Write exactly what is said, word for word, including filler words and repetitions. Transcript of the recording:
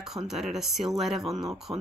Kontarara silere vono.